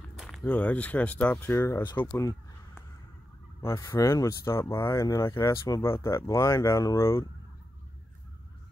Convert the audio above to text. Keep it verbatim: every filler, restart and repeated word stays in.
Really, I just kind of stopped here. I was hoping my friend would stop by and then I could ask him about that blind down the road.